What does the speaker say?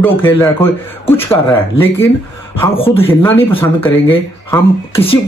खेल रहा है, कोई कुछ कर रहा है, लेकिन हम खुद हिलना नहीं पसंद करेंगे। हम किसी।